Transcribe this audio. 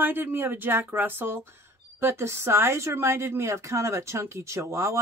Reminded me of a Jack Russell, but the size reminded me of kind of a chunky Chihuahua.